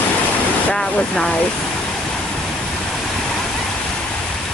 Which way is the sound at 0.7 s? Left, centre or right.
Centre.